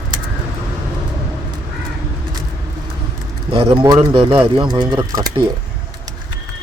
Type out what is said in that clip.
ഞരമ്പോടന്റെ ഇല അരിയാൻ ഭയങ്കര കട്ടിയാണ്.